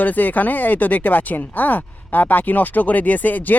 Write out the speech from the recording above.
ধরেছে এখানে, এই তো দেখতে পাচ্ছেন, হ্যাঁ, পাখি নষ্ট করে দিয়েছে। যে।